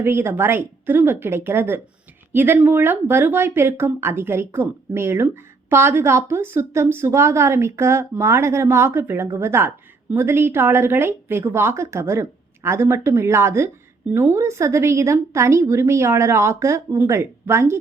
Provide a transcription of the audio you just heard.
வரை திரும்ப கிடைக்கிறது. இதன் மூலம் வருவாய் பெருக்கம் அதிகரிக்கும். மேலும் பாதுகாப்பு, சுத்தம், சுகாதாரமிக்க மாநகரமாக விளங்குவதால் முதலீட்டாளர்களை வெகுவாக கவரும். அது மட்டுமில்லாது 100% தனி உரிமையாளராக உங்கள் வங்கி.